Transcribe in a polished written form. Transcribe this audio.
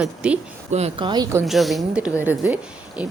வற்றி காய் கொஞ்சம் வெந்துட்டு வருது.